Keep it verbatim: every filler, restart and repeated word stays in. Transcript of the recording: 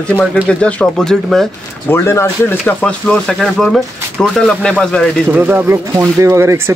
Market के just opposite में golden arcade, इसका first floor second floor में टोटल अपने पास वैरायटीज। तो दादा आप लोग फ़ोन पे वगैरह।